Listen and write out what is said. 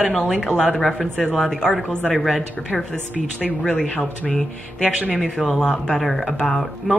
I'm gonna link a lot of the references, a lot of the articles that I read to prepare for the speech. They really helped me. They actually made me feel a lot better about